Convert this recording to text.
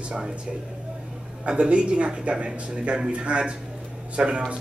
Society. And the leading academics, and again we've had seminars.